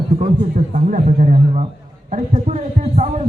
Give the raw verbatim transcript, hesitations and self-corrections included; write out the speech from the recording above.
चुकवशील तर चांगल्या प्रकारे आहे वा. अरे चतुर येते सावध.